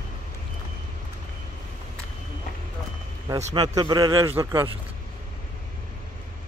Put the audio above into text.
Ne smete bre reč da kažete.